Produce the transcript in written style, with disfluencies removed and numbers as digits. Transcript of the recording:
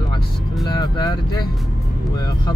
بالعكس كلها باردة وخضراء.